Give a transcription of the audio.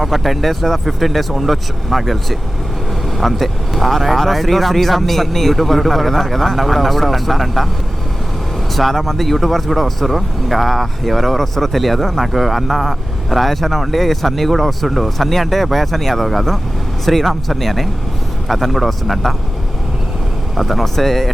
ఒక 10 డేస్ లేదా 15 డేస్ ఉండొచ్చు నాకు తెలిసి, అంతే. ఆ రైడ్లో శ్రీరామ్ సన్నీ యూట్యూబర్ ఉన్నారు కదా, అన్న కూడా వస్తుండంట. చాలామంది యూట్యూబర్స్ కూడా వస్తారు. ఇంకా ఎవరెవరు వస్తారో తెలియదు నాకు. అన్న రాజేష్ అన్న ఉండి సన్నీ కూడా వస్తుండు. సన్నీ అంటే బయాసని యాదవ్ కాదు, శ్రీరామ్ సన్నీ అని అతను కూడా వస్తుండంట. అతను వస్తే.